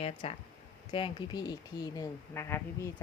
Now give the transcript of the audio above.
จะแจ้งพี่ๆอีกทีหนึ่งนะคะ พี่ๆจะ